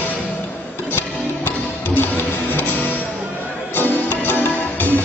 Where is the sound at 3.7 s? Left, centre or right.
Left.